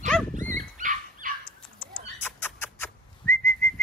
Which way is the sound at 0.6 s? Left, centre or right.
Right.